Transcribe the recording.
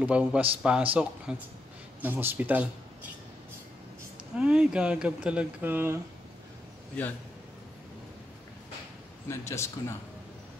Lumabas pasok ng hospital. Ay, gagab talaga. Ayan. In-adjust ko na.